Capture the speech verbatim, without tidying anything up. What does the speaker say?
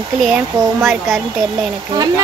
Uncle ஏன் கோவமாக இருக்காருன்னு தெரியல எனக்கு.